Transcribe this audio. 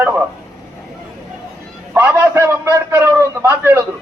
ಬೇಡವಾ? ಬಾಬಾ ಸಾಹೇಬ್ ಅಂಬೇಡ್ಕರ್ ಅವರು ಒಂದು ಮಾತು ಹೇಳಿದ್ರು.